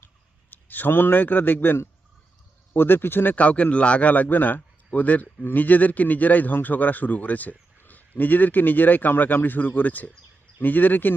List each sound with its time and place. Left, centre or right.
0.5 s a man's voice: left
3.3 s a man's voice: left